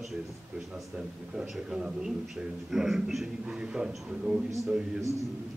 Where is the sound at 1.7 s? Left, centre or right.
Centre.